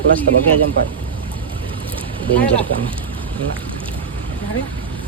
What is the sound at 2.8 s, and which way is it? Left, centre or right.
Speech, centre.